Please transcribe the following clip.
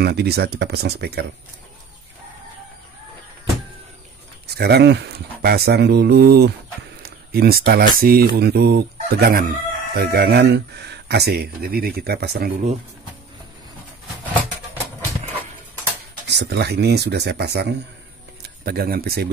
Nanti di saat kita pasang speaker. Sekarang pasang dulu instalasi untuk tegangan AC. Jadi kita pasang dulu. Setelah ini sudah saya pasang tegangan PCB.